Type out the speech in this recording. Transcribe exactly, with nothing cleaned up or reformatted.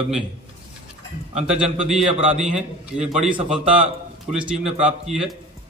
में अंतर्जनपदीय अपराधी हैं। ये एक बड़ी सफलता पुलिस टीम ने प्राप्त की है।